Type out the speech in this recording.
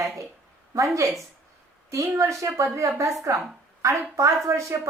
आहे. म्हणजेच 3 वर्षीय पदवी अभ्यासक्रम आणि 5 वर्षीय.